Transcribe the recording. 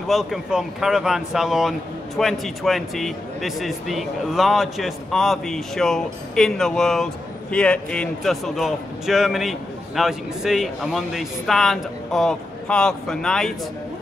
Welcome from Caravan Salon 2020. This is the largest RV show in the world here in Dusseldorf, Germany. Now, as you can see, I'm on the stand of Park4Night.